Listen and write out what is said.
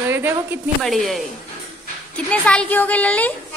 तो ये देखो कितनी बड़ी है, कितने साल की हो गई लली?